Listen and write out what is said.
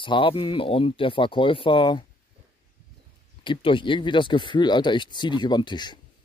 Haben und der Verkäufer gibt euch irgendwie das Gefühl, Alter, ich zieh dich über den Tisch.